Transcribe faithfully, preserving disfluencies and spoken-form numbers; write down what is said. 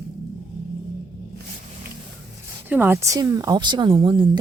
지금 아침 아홉 시가 넘었는데.